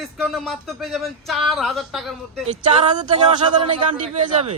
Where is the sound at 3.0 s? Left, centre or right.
Centre.